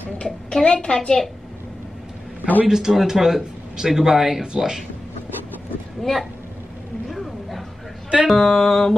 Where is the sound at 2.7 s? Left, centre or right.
Centre.